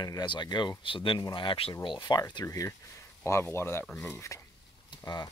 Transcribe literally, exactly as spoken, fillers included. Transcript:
It as I go, so then when I actually roll a fire through here, I'll have a lot of that removed. Uh,